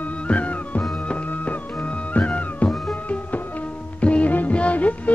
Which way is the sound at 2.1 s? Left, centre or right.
Left.